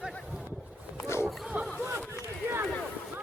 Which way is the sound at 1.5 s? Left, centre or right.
Right.